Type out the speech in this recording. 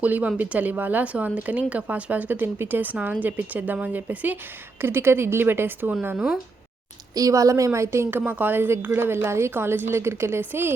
స్కూల్కి పంపించాలి ఇవాళ. సో అందుకని ఇంకా ఫాస్ట్ ఫాస్ట్గా తినిపించేసి స్నానం చేపించేద్దామని చెప్పేసి కృతిక అయితే ఇడ్లీ పెట్టేస్తూ ఉన్నాను. ఇవాళ మేమైతే ఇంకా మా కాలేజ్ దగ్గర కూడా వెళ్ళాలి. కాలేజీ దగ్గరికి వెళ్ళేసి.